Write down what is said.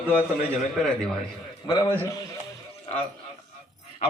તો તમને જને પહેરાવી દેવાની, બરાબર છે? આ.